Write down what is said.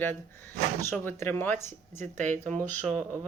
Щоб тримати дітей, тому що.